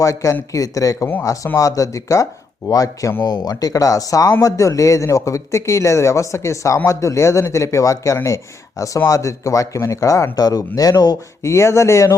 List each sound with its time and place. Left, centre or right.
0.0 s speech: left
3.2 s speech: left
11.4 s speech: left